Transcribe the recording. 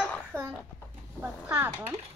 Bakın. Bak pardon.